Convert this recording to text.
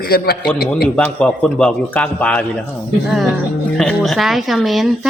คนหมุนอยู่บางกอก คนบอกอยู่กลางป่าพี้แล้ว เออ ปู่สายเขมร